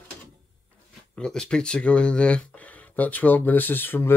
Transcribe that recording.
I've got this pizza going in there. About 12 minutes from